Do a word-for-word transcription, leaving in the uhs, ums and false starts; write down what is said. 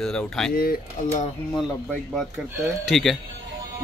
ज़रा उठाएं। ये अल्लाहुम्मा लब्बैक बात करता है। ठीक है।